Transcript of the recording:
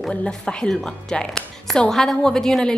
واللفة حلوة جاية. So هذا هو فيديونا.